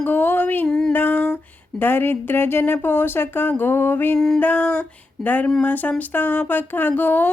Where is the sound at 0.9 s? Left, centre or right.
Left.